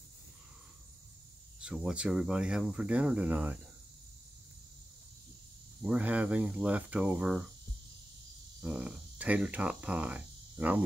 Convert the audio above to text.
So what's everybody having for dinner tonight? We're having leftover tater tot pie, and I'm